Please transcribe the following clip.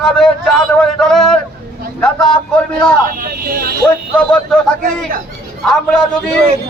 বাংলাদেশ জাতীয়তাবাদী দলের নেতা কর্মীরা ঐক্যবদ্ধ থাকি, আমরা যদি।